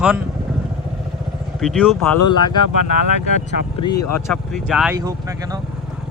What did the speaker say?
এখন ভিডিও ভালো লাগা বা না লাগা, ছাপরি অছাপরি যাই হোক না কেন,